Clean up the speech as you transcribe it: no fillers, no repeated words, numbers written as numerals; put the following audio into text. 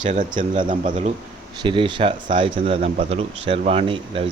శరత్ చంద్ర దంపతులు, శిరీష సాయిచంద్ర దంపతులు, శర్వాణి రవి.